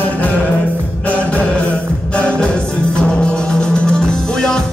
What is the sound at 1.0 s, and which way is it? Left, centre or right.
Music, left.